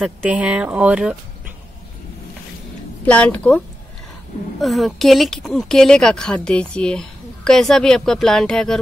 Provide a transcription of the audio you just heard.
सकते हैं। और प्लांट को केले का खाद दीजिए, कैसा भी आपका प्लांट है, अगर।